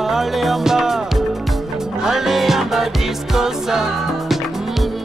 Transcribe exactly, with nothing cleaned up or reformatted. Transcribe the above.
Allez en bas, allez en bas, disco ça.